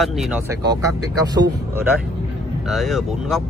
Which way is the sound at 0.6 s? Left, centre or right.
Centre.